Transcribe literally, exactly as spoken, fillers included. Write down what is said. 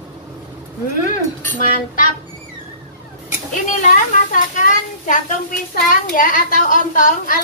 Hmm, mantap. Inilah masakan jantung pisang ya, atau ontong.